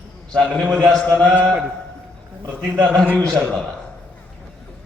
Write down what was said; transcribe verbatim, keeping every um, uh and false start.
सांगलीमध्ये असताना प्रतीक दादांनी विशाल दादा.